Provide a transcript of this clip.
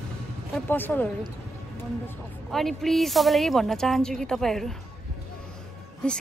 तर पसलहरू बन्द छ। अनि प्लिज सबैलाई यही भन्न चाहन्छु कि तपाईँहरू।